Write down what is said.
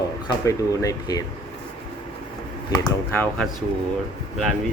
เข้าไปดูในเพจ รองเท้าคัตชูร้านวิ